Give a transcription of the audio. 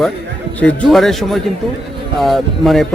সেই জোয়ারের সময় কিন্তু মানে।